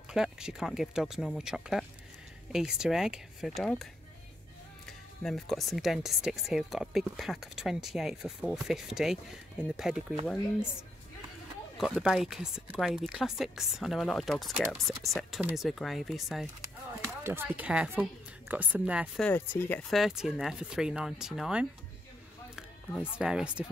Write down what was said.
Chocolate, because you can't give dogs normal chocolate. Easter egg for a dog. And then we've got some Dentastix here. We've got a big pack of 28 for £4.50 in the Pedigree ones. Got the Baker's Gravy Classics. I know a lot of dogs get upset tummies with gravy, so you have to be careful. Got some there, 30. You get 30 in there for £3.99. And there's various different